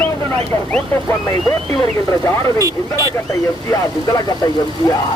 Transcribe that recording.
நாயக்கர் கூட்டுப்பண்ணை ஓட்டி வருகின்ற சாரதி சிந்தலக்கட்டை எம்ஜிஆர், சிந்தலக்கட்டை எம்ஜிஆர்.